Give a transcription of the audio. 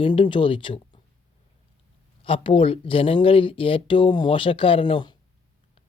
വീണ്ടും ചോദിച്ചു, അപ്പോൾ ജനങ്ങളിൽ ഏറ്റവും മോശക്കാരനോ?